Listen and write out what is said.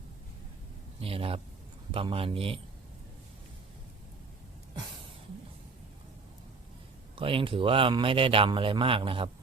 เนี่ยนะครับ ประมาณนี้ ก็ยังถือว่าไม่ได้ดำอะไรมากนะครับ